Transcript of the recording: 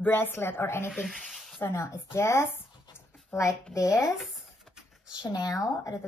Bracelet or anything. So no, it's just like this. Chanel, ada.